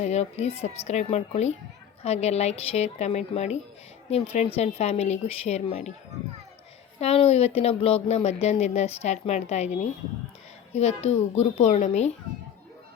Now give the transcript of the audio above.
Please subscribe ಮಾಡ್ಕೊಳ್ಳಿ, ಹಾಗೆ like, share, comment ಮಾಡಿ, ನಿಮ್ಮ ಫ್ರೆಂಡ್ಸ್ ಆ್ಯಂಡ್ ಫ್ಯಾಮಿಲಿಗೂ ಶೇರ್ ಮಾಡಿ. ನಾನು ಇವತ್ತಿನ ಬ್ಲಾಗ್ನ ಮಧ್ಯಾಹ್ನದಿಂದ ಸ್ಟಾರ್ಟ್ ಮಾಡ್ತಾ ಇದ್ದೀನಿ. ಇವತ್ತು ಗುರುಪೌರ್ಣಮಿ.